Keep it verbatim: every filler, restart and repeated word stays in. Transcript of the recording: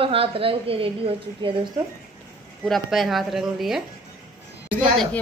हाथ रंग के रेडी हो चुकी है दोस्तों, पूरा पैर हाथ रंग लिए। तो देखिए।